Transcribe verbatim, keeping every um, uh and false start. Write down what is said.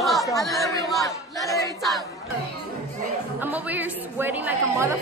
I love everyone. Love every time. I'm over here sweating like a mother.